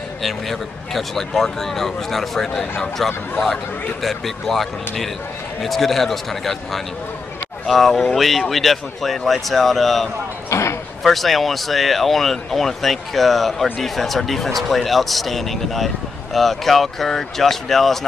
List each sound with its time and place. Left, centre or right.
0.2 s speech: centre
10.5 s a sound: left
11.1 s speech: centre